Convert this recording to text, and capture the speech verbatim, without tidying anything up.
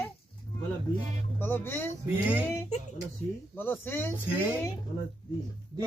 বলো বি। বলো B. B. বলো সি। বলো সি। সি। বলো ডি।